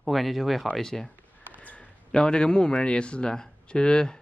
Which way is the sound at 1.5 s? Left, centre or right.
Left.